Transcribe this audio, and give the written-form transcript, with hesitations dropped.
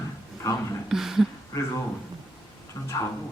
다음날. 그래서 좀 자고.